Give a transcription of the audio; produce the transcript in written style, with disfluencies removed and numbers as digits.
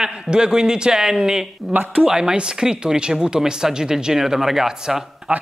Due quindicenni. Ma tu hai mai scritto o ricevuto messaggi del genere da una ragazza? A